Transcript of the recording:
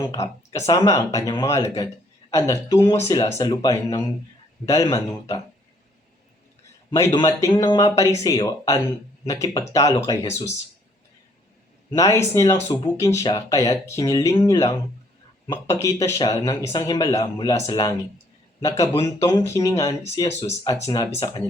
Bangka kasama ang kanyang mga alagad at nagtungo sila sa lupain ng Dalmanuta. May dumating ng mga Pariseo at nakipagtalo kay Jesus. Nais nilang subukin siya kaya't hiniling nilang magpakita siya ng isang himala mula sa langit. Nakabuntong hininga si Jesus at sinabi sa kanila.